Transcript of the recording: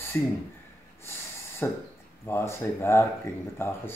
Sien sit waar sy werk en met haar.